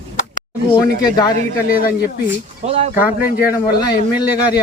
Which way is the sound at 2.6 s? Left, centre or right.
Right.